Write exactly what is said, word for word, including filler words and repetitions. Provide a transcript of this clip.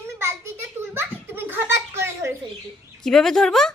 তুমি বালতিটা তুলবা, তুমি ঘপাত করে ধরে ফেলবে। কিভাবে ধরবো?